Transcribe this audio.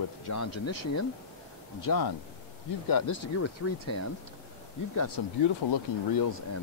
With John Jinishian. John, you've got this, you're a three-tan. You've got some beautiful looking reels and